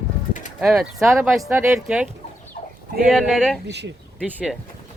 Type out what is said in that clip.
Evet, sarıbaşlar erkek. Diğerleri dişi. Dişi.